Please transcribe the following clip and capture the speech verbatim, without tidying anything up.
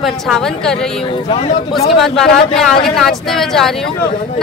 परछावन कर रही हूँ, उसके बाद बारात में आगे नाचते हुए जा रही हूँ।